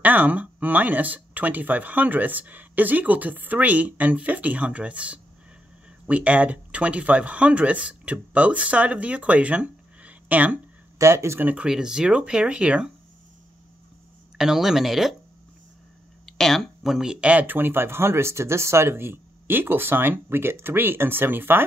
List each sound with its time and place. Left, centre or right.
0.0 s speech: centre
11.0 s speech: right
11.4 s speech: centre
14.4 s speech: centre
16.3 s speech: centre; by 21.6 s right